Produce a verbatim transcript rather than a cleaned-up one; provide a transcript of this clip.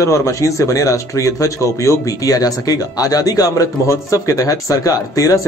और मशीन से बने राष्ट्रीय ध्वज का उपयोग भी किया जा सकेगा। आजादी का अमृत महोत्सव के तहत सरकार तेरह।